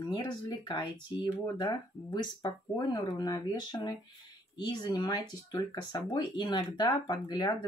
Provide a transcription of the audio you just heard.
Не развлекайте его, да, вы спокойно, уравновешены и занимаетесь только собой, иногда подглядывая.